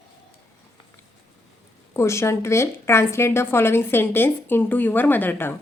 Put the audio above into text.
Question 12. Translate the following sentence into your mother tongue.